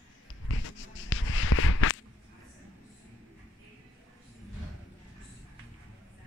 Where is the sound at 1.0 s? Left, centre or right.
Left.